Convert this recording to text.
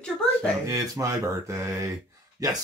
It's your birthday. So it's my birthday. Yes.